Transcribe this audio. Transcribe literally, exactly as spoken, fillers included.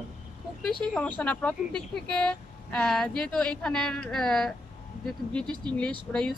খুব বেশি সমস্যা না। প্রথম দিক থেকে আহ, যেহেতু এখানের আহ, যেহেতু ব্রিটিশ ইংলিশ ওরা ইউজ।